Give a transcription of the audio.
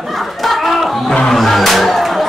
No.